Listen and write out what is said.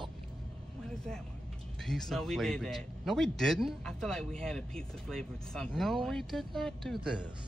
What is that one? Pizza No, we did that. No, we didn't. I feel like we had a pizza flavored something. No, we did not do this.